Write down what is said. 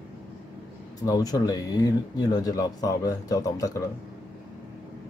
扭出嚟呢兩隻垃圾咧就抌得㗎啦。